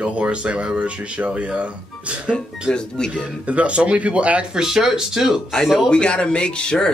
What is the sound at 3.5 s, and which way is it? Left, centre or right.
Speech, right.